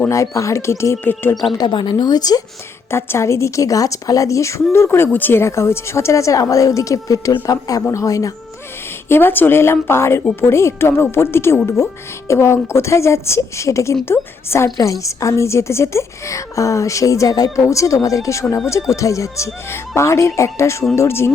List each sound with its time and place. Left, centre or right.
0.1 s a woman's voice: left
1.5 s a woman's voice: left
2.0 s speech: left
2.9 s a woman's voice: left
9.0 s a woman's voice: left